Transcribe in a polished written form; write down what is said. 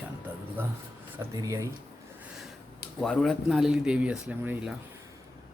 शांतादुर्गा सातेरी आई वारुळातनं आलेली देवी असल्यामुळे हिला.